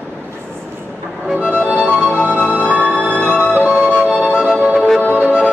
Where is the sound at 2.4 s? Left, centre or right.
Left.